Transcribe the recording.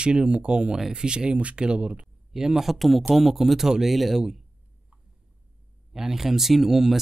اشيل المقاومة، مفيش اي مشكلة برضو. يا اما أحط مقاومة قيمتها قليلة قوي، يعني 50 اوم.